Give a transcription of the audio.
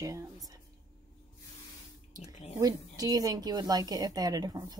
Gems. Do you think you would like it if they had a different